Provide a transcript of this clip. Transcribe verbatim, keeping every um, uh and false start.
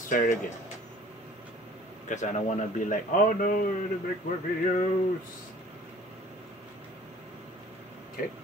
Start again. Because I don't want to be like, oh no, I to make more videos. Okay.